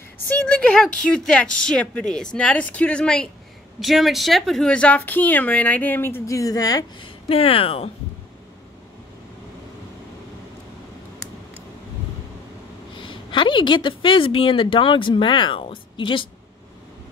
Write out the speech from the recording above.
See, look at how cute that shepherd is. Not as cute as my German Shepherd, who is off camera, and I didn't mean to do that. Now, how do you get the Frisbee in the dog's mouth? You just...